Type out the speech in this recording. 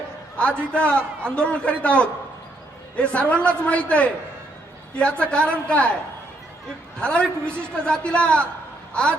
आज इथं आंदोलन करीत आहोत. हे सर्वांनाच माहीत आहे की याचं कारण काय, की ठराविक विशिष्ट जातीला आज.